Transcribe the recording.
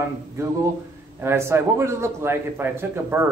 On Google, and I decided, what would it look like if I took a bird?